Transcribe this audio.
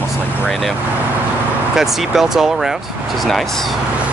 Almost like brand new. Got seat belts all around, which is nice.